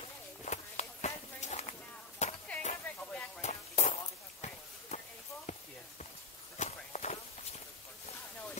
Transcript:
It says right on the map. Okay, I gotta go back now. Is it your ankle? Yeah. It's a sprain. No,